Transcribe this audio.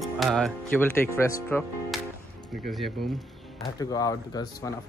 You will take rest, bro, because yeah, boom. I have to go out because one of